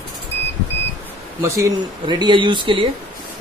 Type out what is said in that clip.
Machine ready है use के लिए।